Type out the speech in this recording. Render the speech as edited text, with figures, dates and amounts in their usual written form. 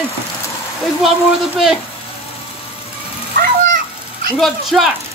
There's one more at the back. We got truck.